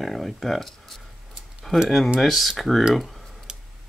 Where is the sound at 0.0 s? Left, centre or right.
Centre.